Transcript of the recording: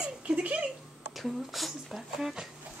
Kitty, kitty. Can we move Chris's backpack?